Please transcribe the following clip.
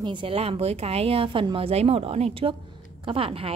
Mình sẽ làm với cái phần màu giấy màu đỏ này trước. Các bạn hãy.